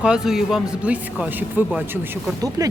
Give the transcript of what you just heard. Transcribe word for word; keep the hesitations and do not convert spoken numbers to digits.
Показую вам зблизька, щоб ви бачили, що картопля.